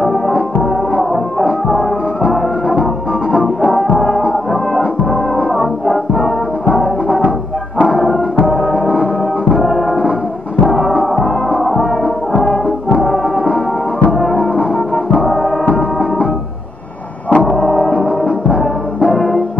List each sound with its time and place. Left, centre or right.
5.6 s music: centre
8.5 s music: centre
10.7 s music: centre
17.3 s a sound: left
17.6 s music: left